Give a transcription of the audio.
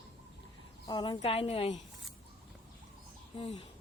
ออกกำลังกายเหนื่อย